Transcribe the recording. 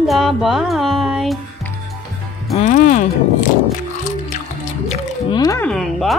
Bye! Bye!